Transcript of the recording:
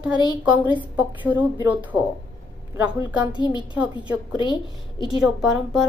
ଠାରେ କଂଗ୍ରେସ ପକ୍ଷରୁ ବିରୋଧ। ରାହୁଲ ଗାନ୍ଧୀ ମିଥ୍ୟା ଅଭିଯୋଗରେ ଇଡିର ବାରମ୍ବାର।